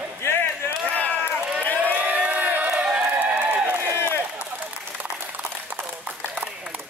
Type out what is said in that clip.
Yeah!